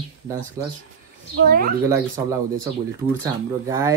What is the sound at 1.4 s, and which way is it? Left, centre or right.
Speech, right.